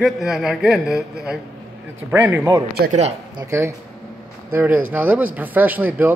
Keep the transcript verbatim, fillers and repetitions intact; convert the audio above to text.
Good, and again, the, the, I, it's a brand new motor. Check it out, okay? There it is. Now, that was professionally built.